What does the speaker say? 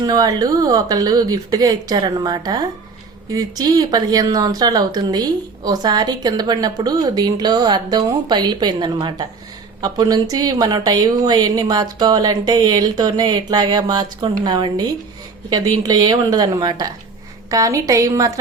వాళ్ళు ఒకళ్ళు గిఫ్ట్గా ఇచ్చారనమాట. ఇది ఇచ్చి 15 సంవత్సరాలు అవుతుంది. ఓసారి కింద పడినప్పుడు దీంట్లో అద్దం పగిలిపోయిందనమాట. అప్పటి నుంచి మనం టైం అవన్నీ మార్చుకోవాలంటే ఏళ్ళతోనే ఇట్లాగా మార్చుకుంటున్నామండి. ఇక దీంట్లో ఏముండదన్నమాట. కానీ టైం మాత్రం.